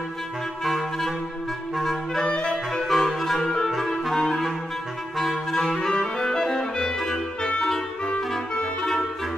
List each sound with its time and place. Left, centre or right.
0.7 s clarinet: centre
1.8 s music: centre
2.3 s clarinet: centre
2.9 s music: centre
3.7 s clarinet: centre
5.8 s music: centre